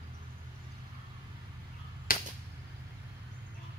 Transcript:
(no speech)